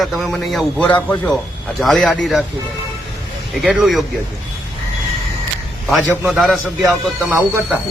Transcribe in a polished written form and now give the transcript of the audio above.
તમે મને અહીંયા ઊભો રાખો છો, આ જાળી આડી રાખીને, એ કેટલું યોગ્ય છે? ભાજપનો ધારાસભ્ય આવતો તો તમે આવું કરતા?